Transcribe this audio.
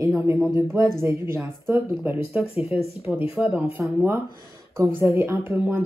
Énormément de boîtes, vous avez vu que j'ai un stock, donc le stock c'est fait aussi pour des fois, en fin de mois, quand vous avez un peu moins.